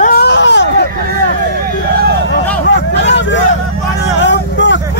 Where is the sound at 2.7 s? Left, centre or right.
Left.